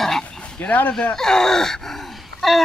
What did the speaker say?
Get out of that.